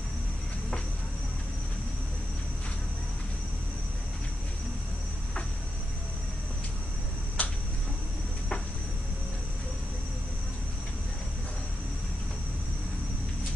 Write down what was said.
(no speech)